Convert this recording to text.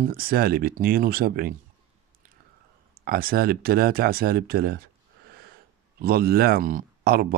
سالب 72 على سالب 3 على سالب 3، ظل لام 4.